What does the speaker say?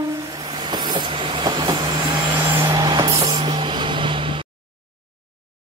(no speech)